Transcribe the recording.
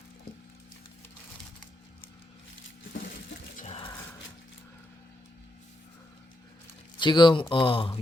자, 지금.